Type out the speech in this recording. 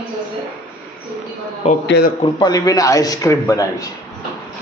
Okay, તો Krupaliben ice cream બનાવી છે.